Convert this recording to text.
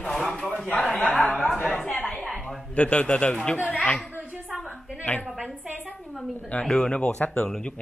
Có bánh xe đẩy rồi. Có bánh xe đẩy rồi. Từ từ từ từ giúp anh. Từ từ chưa xong ạ. Cái này là có bánh xe sắt nhưng mà mình vẫn phải đưa nó vô sát tường luôn giúp.